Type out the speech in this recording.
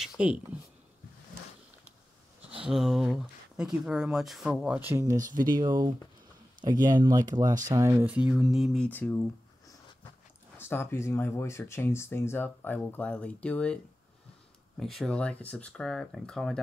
8. So, thank you very much for watching this video. Again, like last time, if you need me to stop using my voice or change things up, I will gladly do it. Make sure to like and subscribe and comment down.